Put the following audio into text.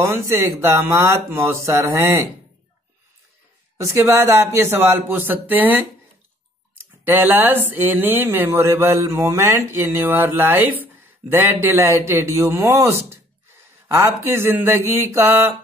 कौन से इकदामात मौसर हैं। उसके बाद आप ये सवाल पूछ सकते हैं, Tell us any memorable moment in your life that delighted you most. आपकी जिंदगी का।